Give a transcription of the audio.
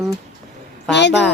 ฝาบ้าน